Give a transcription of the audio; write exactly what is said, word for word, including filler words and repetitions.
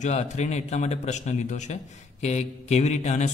જો આ અથરીને એટલા માટે પ્રશ્ન લીધો છે કે કેવી રીતે આને.